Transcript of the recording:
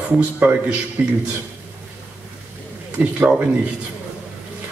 Fußball gespielt? Ich glaube nicht.